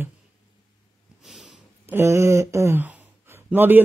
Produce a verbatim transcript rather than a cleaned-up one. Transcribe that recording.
Eh eh. Not.